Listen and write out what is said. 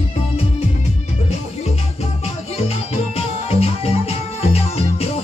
(no speech)